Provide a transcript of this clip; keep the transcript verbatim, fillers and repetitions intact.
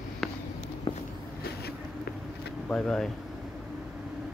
Bye bye.